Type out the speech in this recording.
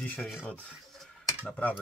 Dzisiaj od naprawy.